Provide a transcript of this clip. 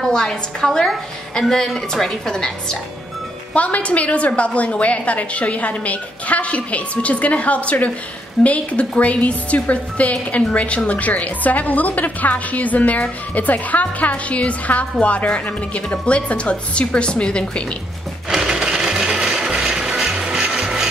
Caramelized color, and then it's ready for the next step. While my tomatoes are bubbling away, I thought I'd show you how to make cashew paste, which is going to help sort of make the gravy super thick and rich and luxurious. So I have a little bit of cashews in there. It's like half cashews, half water, and I'm going to give it a blitz until it's super smooth and creamy.